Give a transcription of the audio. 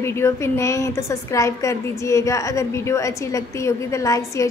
Video पे नए हैं तो सब्सक्राइब कर दीजिएगा। अगर वीडियो अच्छी लगती होगी तो लाइक शेयर।